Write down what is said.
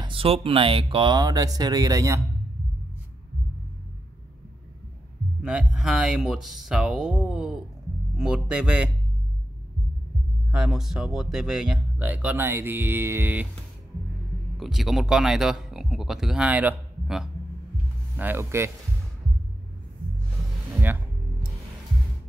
Shop này có đây series đây nhá. Đấy, 2161 TV, 2161 TV nhá. Đấy, con này thì cũng chỉ có một con này thôi, cũng không có con thứ hai đâu. Đấy, ok. Đấy nhá.